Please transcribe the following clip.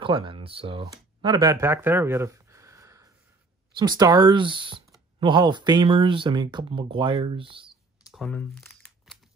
Clemens. So not a bad pack there. We got some stars, no Hall of Famers. I mean, a couple McGwire's, Clemens.